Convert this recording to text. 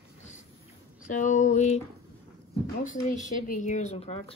So most of these should be Heroes and Prox.